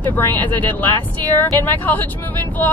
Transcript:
To bring as I did last year in my college move-in vlog.